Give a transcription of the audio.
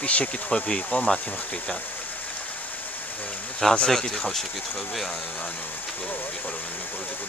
შეკითხვები იყო მათი მხრიდან? რაზე კითხავ? იყო შეკითხვები, ანუ თუ იყო რომელიმე პოლიტიკური.